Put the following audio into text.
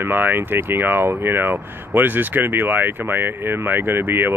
Mind thinking, oh, you know, what is this going to be like? Am I going to be able